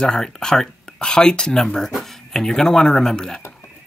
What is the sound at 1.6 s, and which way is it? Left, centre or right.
Speech, centre.